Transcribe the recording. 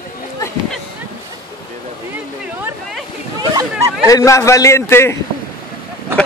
El más valiente.